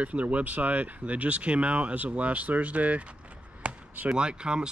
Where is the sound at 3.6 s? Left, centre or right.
Right.